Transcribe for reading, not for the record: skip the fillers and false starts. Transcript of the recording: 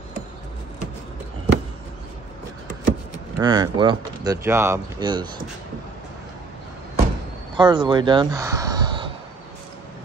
All right, well, the job is part of the way done.